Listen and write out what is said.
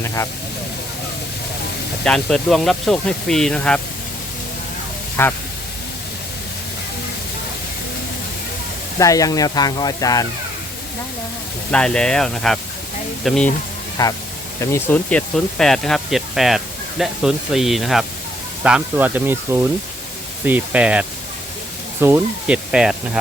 นะครับ อาจารย์เปิดดวงรับโชคให้ฟรีนะครับ ครับ ได้ยังแนวทางของอาจารย์ ได้แล้วค่ะ ได้แล้วนะครับ จะมีครับ จะมี 07 08 นะครับ 78 และ 04 นะครับ 3 ตัวจะมี 0 4 8 0 7 8 นะครับ